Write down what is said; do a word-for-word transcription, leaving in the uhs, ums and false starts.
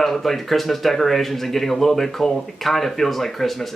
With like the Christmas decorations and getting a little bit cold, it kind of feels like Christmas.